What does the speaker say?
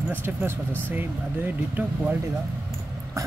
Stiffness was same, அதே Tito quality தான்.